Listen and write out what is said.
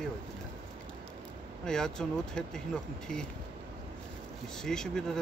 Heute mehr. Naja, zur Not hätte ich noch einen Tee. Ich sehe schon wieder.